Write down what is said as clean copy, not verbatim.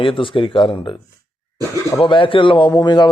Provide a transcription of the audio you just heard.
മയ്യത്ത് നിസ്കരിക്കാറുണ്ട്. അപ്പോൾ ബാക്കിലുള്ള മഅ്മൂമികൾ.